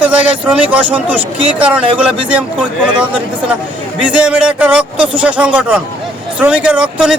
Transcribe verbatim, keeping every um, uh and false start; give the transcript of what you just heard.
জায়গায় শ্রমিক অসন্তোষ কি কারণে, এগুলো বিজিএম কোনো তদন্ত নিতেছে না। বিজিএম এটা একটা রক্ত চুষা সংগঠন, শ্রমিকের রক্ত।